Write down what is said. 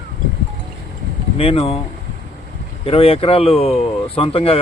నేను 20 ఎకరాలు సొంతంగా.